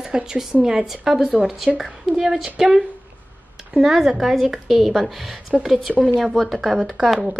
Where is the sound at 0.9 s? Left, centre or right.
Centre.